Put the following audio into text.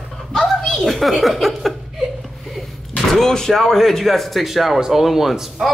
All of me. Dual shower head. You guys can take showers all in once.